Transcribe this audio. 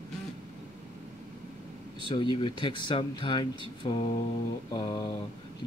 So it will take some time for